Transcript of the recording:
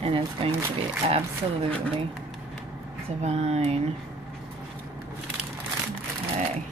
And it's going to be absolutely divine. Okay.